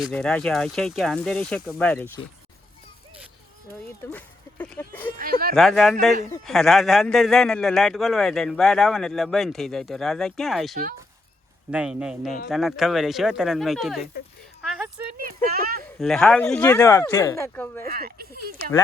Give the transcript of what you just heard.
રાજા હશે કે અંદર હશે કે બહાર હશે? રાજા અંદર જાય ને એટલે લાઇટ ગોલવાય જાય ને બહાર આવે ને એટલે બંધ થઈ જાય. તો રાજા ક્યાં હશે? નહીં નહીં નહીં, તને જ ખબર હશે હો, તને જ મેં કીધું. એટલે હાવ ઈજી જવાબ છે. ખબર.